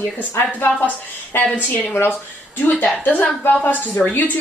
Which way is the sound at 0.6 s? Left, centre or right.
Left.